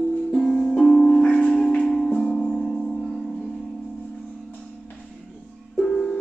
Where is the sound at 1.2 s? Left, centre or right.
Left.